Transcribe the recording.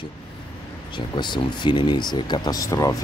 Cioè, questo è un fine mese catastrofico.